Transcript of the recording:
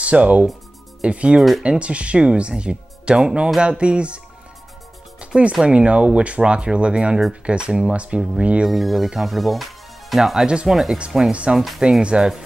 So if you're into shoes and you don't know about these, please let me know which rock you're living under because it must be really, really comfortable. Now, I just want to explain some things that I've